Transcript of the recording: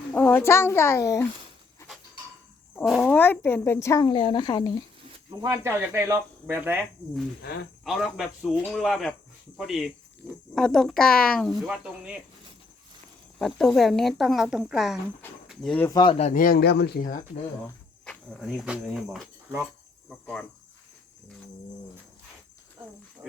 โอ้ช่างใหญ่ โอ้ยเปลี่ยนเป็นช่างแล้วนะคะนี่ ลุงพันธุ์เจ้าอยากได้ล็อกแบบไหน เอาล็อกแบบสูงหรือว่าแบบพอดี เอาตรงกลาง หรือว่าตรงนี้ ประตูแบบนี้ต้องเอาตรงกลาง เดี๋ยวจะฟ้าดันแห้งเด้อมันสิหักเด้อ อันนี้คืออันนี้บอก ล็อกก่อน อืม